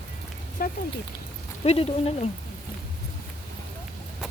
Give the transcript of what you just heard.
Saan tayo dito? Pwede doon na lang.